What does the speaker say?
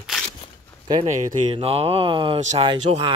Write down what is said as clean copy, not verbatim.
Cái này thì nó size số 2.